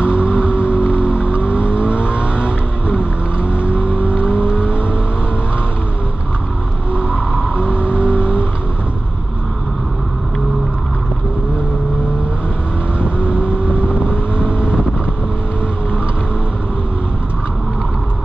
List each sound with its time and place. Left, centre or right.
0.0 s vehicle: right
6.9 s vehicle: right
13.0 s vehicle: right